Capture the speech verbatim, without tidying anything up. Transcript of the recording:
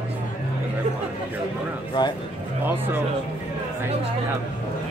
Because I wanted to carry them around. Right. Also, I have.